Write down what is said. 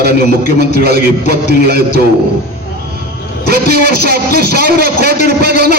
ನೀವು ಮುಖ್ಯಮಂತ್ರಿಗಳಾಗಿ 20 ತಿಂಗಳಾಯ್ತು. ಪ್ರತಿ ವರ್ಷ 10,000 ಕೋಟಿ ರೂಪಾಯಿಗಳನ್ನ.